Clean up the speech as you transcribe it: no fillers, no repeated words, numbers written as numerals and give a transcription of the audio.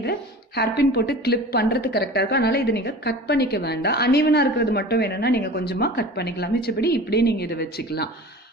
Hairpin போட்டு clip பண்ணுறது கரெக்டாக இருக்கும். அதனால இதை நீங்கள் கட் பண்ணிக்க வேண்டாம். அன்ஈவனாக இருக்கிறது மட்டும் வேணும்னா நீங்கள் கொஞ்சமாக கட் பண்ணிக்கலாம். மிச்சப்படி இப்படியே நீங்கள் இதை வச்சுக்கலாம்.